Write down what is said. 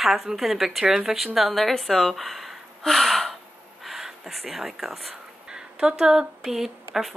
Have some kind of bacterial infection down there, so let's see how it goes. Toto peed our